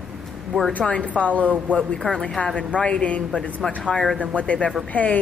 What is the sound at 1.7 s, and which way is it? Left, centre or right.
A woman's voice, centre.